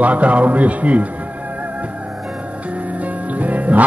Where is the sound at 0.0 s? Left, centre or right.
Right.